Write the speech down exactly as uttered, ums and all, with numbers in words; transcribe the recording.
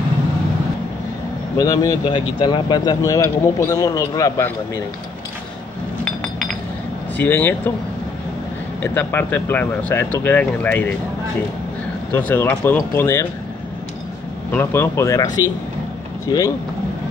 Bueno, amigos, entonces aquí están las bandas nuevas. ¿Cómo ponemos nosotros las bandas? Miren. ¿Si ven esto? Esta parte plana, o sea, esto queda en el aire, ¿sí? Entonces no las podemos poner, no las podemos poner así. ¿Sí ven?